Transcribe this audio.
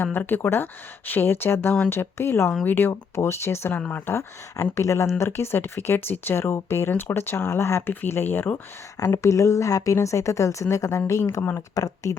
అందరికీ కూడా షేర్ చేద్దామని చెప్పి long video post చేశాను అనమాట. అండ్ పిల్లలందరికీ సర్టిఫికేట్స్ ఇచ్చారు. పేరెంట్స్ కూడా చాలా హ్యాపీ ఫీల్ అయ్యారు. అండ్ పిల్లల హ్యాపీనెస్ అయితే తెలిసిందే కదండి. ఇంకా మనకి ప్రతి